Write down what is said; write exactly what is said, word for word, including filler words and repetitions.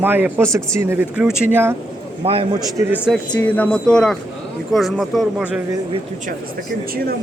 Має посекційне відключення. Маємо чотири секції на моторах, і кожен мотор може відключатись. Таким чином.